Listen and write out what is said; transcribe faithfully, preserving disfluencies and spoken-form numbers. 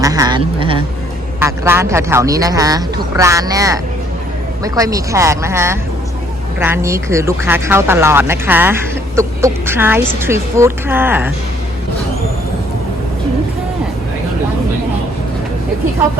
อาหารนะคะ จากร้านแถวๆนี้นะคะ ทุกร้านเนี่ย ไม่ค่อยมีแขกนะคะ ร้านนี้คือลูกค้าเข้าตลอดนะคะ ตุกตุกไทยสตรีทฟู้ดค่ะ นี่ค่ะ ร้านนี้นะคะเดี๋ยวพี่เข้า